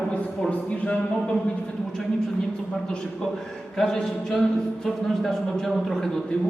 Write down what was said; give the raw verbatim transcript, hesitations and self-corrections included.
Wojsk Polskich, że mogą być wytłuczeni przez Niemców bardzo szybko. Każe się cofnąć naszym oddziałom trochę do tyłu.